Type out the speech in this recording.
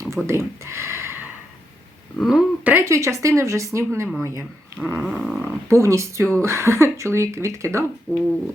Води. Ну, третьої частини вже снігу немає. Повністю чоловік відкидав у